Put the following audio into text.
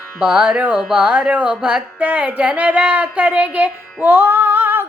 ಬಾರೋ ಬಾರೋ ಭಕ್ತ ಜನರ ಕರೆಗೆ ಓ.